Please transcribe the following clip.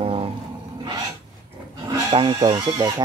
Tăng cường sức đề kháng.